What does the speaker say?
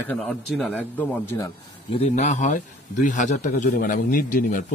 দেখেন অরিজিনাল, একদম অরিজিনাল। যদি না হয় 2000 টাকা জরিমানা। এবং নিট ডেনিমের।